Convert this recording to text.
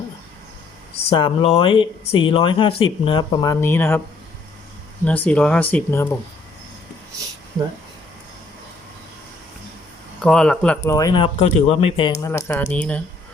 300 450นะครับ ประมาณนี้นะครับ นะ450นะครับผม นะ ก็หลักร้อยนะครับ ก็ถือว่าไม่แพงนะราคานี้นะ